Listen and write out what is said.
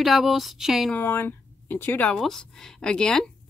Doubles, chain 1, and 2 doubles. Again,